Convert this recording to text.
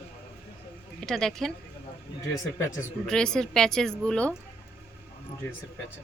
এটা দেখেন। ড্রেসের প্যাচেস গুলো। ড্রেসের প্যাচেসগুলো। ড্রেসের প্যাচেস।